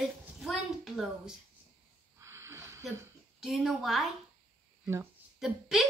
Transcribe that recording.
If wind blows, do you know why? No. The big